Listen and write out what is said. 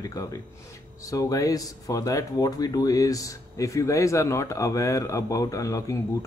Recovery. So guys, for that what we do is, if you guys are not aware about unlocking boot